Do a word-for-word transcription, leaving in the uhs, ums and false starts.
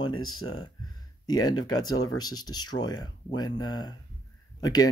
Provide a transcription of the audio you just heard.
One is uh, the end of Godzilla versus Destoroyah, when, uh, again,